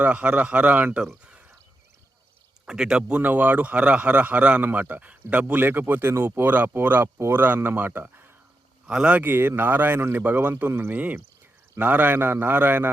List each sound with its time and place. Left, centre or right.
0.0 s a man's voice: centre
1.2 s a sound: centre
2.6 s a man's voice: centre
3.2 s a man's voice: centre
8.9 s a man's voice: centre